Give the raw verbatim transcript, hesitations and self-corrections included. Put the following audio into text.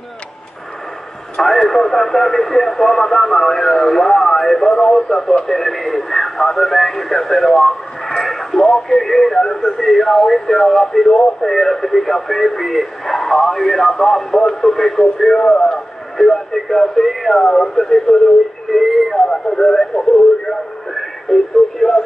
Allez, soixante-cinq ici à toi, madame. Euh, voilà, et bonne route à toi, Jérémy. À demain, certainement. Bon, Q G, là, le petit Jean, oui, c'est un rapido, c'est le petit café, puis arrivé là-bas, un bon souper copieux, euh, tu vas t'éclater, euh, un petit peu de whisky, euh, de vin rouge, et tout qui va.